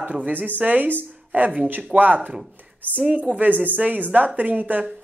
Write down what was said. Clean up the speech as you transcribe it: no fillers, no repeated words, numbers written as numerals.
Vezes 6 é 24. 5 vezes 6 dá 30.